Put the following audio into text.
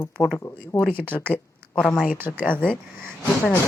போட்டு ஊறிக்கிட்டு இருக்குது, உரமாகிட்டு இருக்குது அது. இப்போ இந்த.